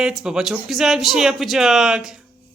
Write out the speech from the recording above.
Evet, baba çok güzel bir şey yapacak.